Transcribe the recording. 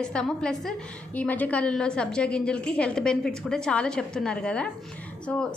చేస్తాము. ప్లస్ ఈ మధ్యకాలంలో సబ్జా గింజలకి హెల్త్ బెనిఫిట్స్ కూడా చాలా చెప్తున్నారు కదా. సో.